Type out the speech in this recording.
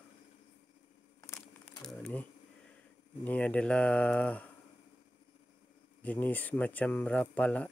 Ni adalah jenis macam Rapala